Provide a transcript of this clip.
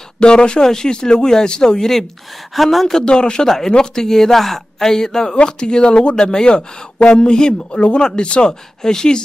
Doorasho heshiis lagu yahay, sida uu yidhi. Hanaanka doorashada in waqtigeeda lagu dhameeyo waa muhiim, laguna dhiso heshiis.